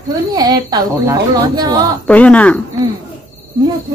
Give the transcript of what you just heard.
Thứ này tàu hậu lo cho. Bây giờ nè. Ừ.